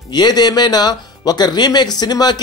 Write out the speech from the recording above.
ఏదేమైనా ఒక రీమేక్ సినిమాకి.